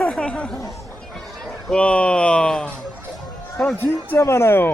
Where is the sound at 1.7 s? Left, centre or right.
Centre.